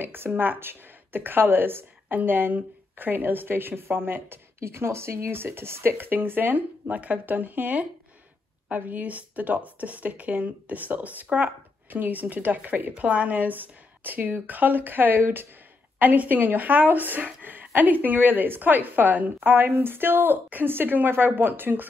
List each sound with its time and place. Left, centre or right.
0.0 s a woman's voice: right
4.6 s a woman's voice: right